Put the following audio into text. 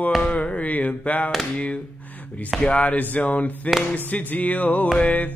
Worry about you, but he's got his own things to deal with.